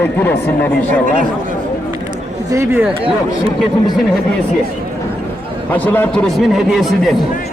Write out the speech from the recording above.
Teşekkür etsinler inşallah. Yok, şirketimizin hediyesi. Hacılar Turizm'in hediyesidir.